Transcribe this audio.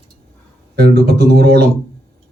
ഏതാണ്ട് 100-100ഓളം.